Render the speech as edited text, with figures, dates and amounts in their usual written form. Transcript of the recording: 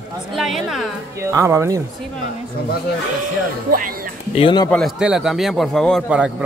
La Ena. Ah, va a venir. Sí, va a venir. Son vasos especiales. Y uno para la Estela también, por favor, para